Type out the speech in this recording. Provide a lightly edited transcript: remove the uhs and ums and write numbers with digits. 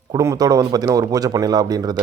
குடும்பத்தோடு வந்து பார்த்திங்கன்னா ஒரு பூஜை பண்ணிடலாம் அப்படின்றது.